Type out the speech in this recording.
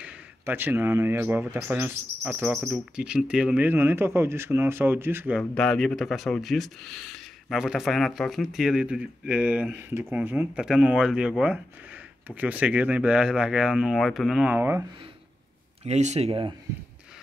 Patinando. E agora vou estar fazendo a troca do kit inteiro mesmo. Vou nem trocar o disco não, só o disco, galera. Dá ali pra trocar só o disco. Mas vou estar fazendo a troca inteira aí do conjunto. Tá até no óleo ali agora, porque o segredo da embreagem é largar ela no óleo pelo menos uma hora. E é isso aí, galera.